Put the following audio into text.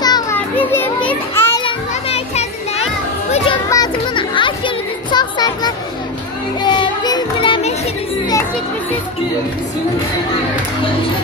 Uşaqlar, bugün biz əyləncə mərkəzindəyik. Bugün bacımın ad günüdür. Çox sağ bilmirəm, eşidirsiniz, eşitmirsiniz.